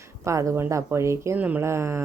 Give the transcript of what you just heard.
അപ്പോൾ അതുകൊണ്ട് അപ്പോഴേക്കും നമ്മൾ.